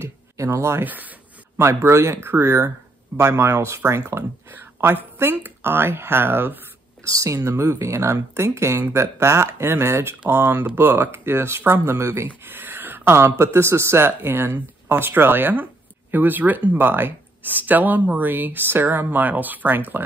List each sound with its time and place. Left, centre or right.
0.0 s speech: right
0.8 s speech: right
1.6 s speech: right
7.1 s speech: right
12.4 s speech: right